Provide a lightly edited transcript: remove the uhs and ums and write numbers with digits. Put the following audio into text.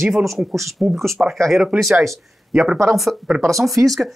Nos concursos públicos para carreira policiais. E a preparação física.